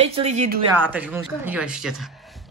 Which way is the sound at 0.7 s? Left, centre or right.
Centre.